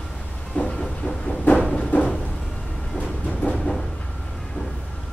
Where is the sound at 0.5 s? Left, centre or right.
Centre.